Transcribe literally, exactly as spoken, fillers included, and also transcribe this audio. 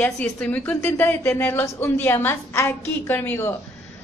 Y estoy muy contenta de tenerlos un día más aquí conmigo.